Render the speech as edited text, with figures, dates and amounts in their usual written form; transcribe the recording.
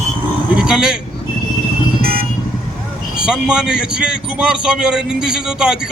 ಈ ನಿಟ್ಟಿನಲ್ಲಿ ಸನ್ಮಾನ್ಯ HD Kumaraswamy ಅವರೇ ನಿಂದಿಸಿದಂಥ.